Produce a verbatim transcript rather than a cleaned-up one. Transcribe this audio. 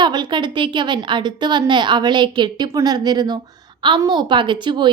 അവൾക്കടുത്തേക്ക് അവൻ അടുത്ത് വന്ന് അവളെ കെട്ടിപ്പുണർന്നിരുന്നു. അമ്മു പകച്ചുപോയി.